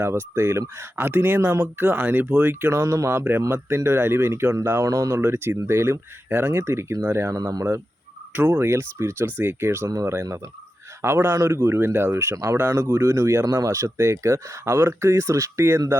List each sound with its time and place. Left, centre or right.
0.0 s speech: right
7.3 s speech: right
8.3 s speech: right
11.0 s speech: right